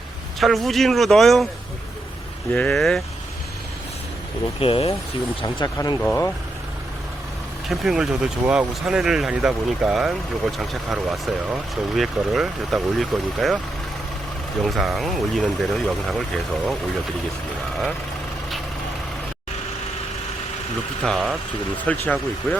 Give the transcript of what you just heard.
차를 후진으로 넣어요. 예. 이렇게 지금 장착하는 거, 캠핑을 저도 좋아하고 산에를 다니다 보니까 요걸 장착하러 왔어요. 저 위에 거를 여기다 올릴 거니까요. 영상 올리는 대로 영상을 계속 올려드리겠습니다. 루프탑 지금 설치하고 있고요.